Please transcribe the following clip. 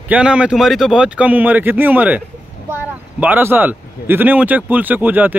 क्या नाम है तुम्हारी? तो बहुत कम उम्र है, कितनी उम्र है? 12। 12 साल। इतने ऊंचे पुल से कूद जाते।